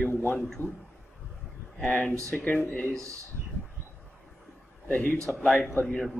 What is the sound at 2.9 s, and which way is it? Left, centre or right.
Speech, right.